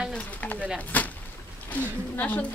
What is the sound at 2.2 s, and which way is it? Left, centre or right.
Speech, left.